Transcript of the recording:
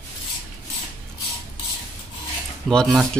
बहुत मस्त।